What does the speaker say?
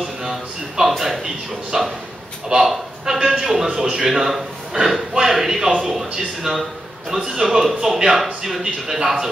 子呢是放在地球上，好不好？那根据我们所学呢，万有引力告诉我们，其实呢，我们之所以会有重量，是因为地球在拉着。